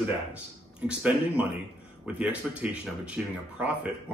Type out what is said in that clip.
It as expending money with the expectation of achieving a profit.